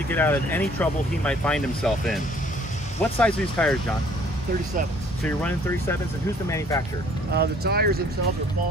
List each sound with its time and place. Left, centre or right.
0.1 s speech: centre
5.2 s speech: centre
7.3 s speech: right